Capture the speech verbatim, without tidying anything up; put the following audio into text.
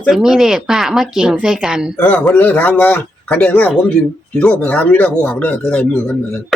สิมีเลขพระมาเก่งใส่กัน เออเพิ่นเลยถามว่าคันได้มาผมสิสิโทรไปถามนี่ได้อผู้ออกเด้อใกล้ๆมือกันว่าซั่น